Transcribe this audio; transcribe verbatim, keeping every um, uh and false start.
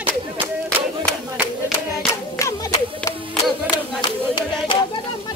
Mmadụ.